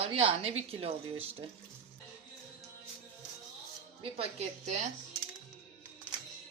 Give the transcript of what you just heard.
Yani 1 kilo oluyor işte. Bir pakette.